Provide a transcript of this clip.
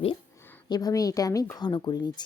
এভাবে এটা আমি ঘন করে নিচ্ছি।